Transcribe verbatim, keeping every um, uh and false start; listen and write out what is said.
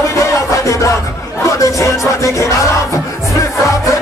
We there up on the block. Got the change, what they can have. Split.